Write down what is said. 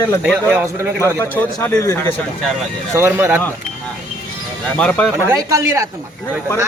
અહીંયા હોસ્પિટલમાં કેટલા વાગે? 6 થી 7 ડિલિવરી કે છે. સવારમાં, રાતના? મારા પાસે ગઈકાલની રાતમાં.